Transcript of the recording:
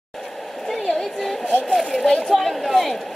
这里有一只伪装，对。